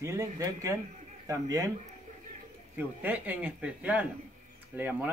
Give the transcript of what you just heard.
Dile de que también, si usted en especial le llamó la